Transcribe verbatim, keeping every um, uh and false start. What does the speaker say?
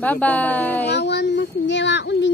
Bye-bye.